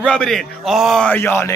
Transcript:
Rub it in. Oh, y'all.